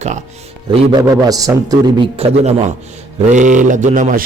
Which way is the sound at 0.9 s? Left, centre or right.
Centre.